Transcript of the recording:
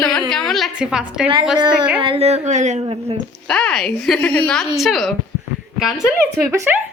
তোমার কেমন লাগছে ফার্স্ট টাইম উপোস থেকে? ভালো ভালো ভালো। তাই নাচছো, গান চালিয়েছো ওই পাশে?